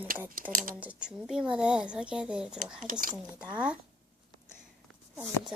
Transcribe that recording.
일단은 먼저 준비물을 소개해드리도록 하겠습니다. 먼저.